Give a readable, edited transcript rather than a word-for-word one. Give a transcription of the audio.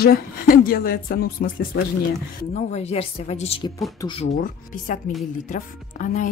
Делается, ну, в смысле, сложнее. Новая версия водички Pour Toujours, 50 мл. Она